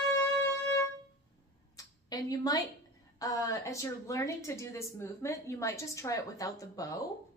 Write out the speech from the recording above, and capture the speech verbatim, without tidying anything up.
And you might, uh, as you're learning to do this movement, you might just try it without the bow.